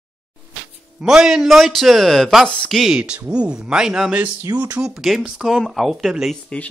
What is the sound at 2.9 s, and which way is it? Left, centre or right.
Speech, centre.